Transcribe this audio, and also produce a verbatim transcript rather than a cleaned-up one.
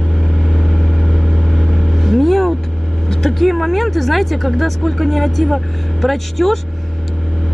Мне вот в такие моменты, знаете, когда сколько негатива прочтешь,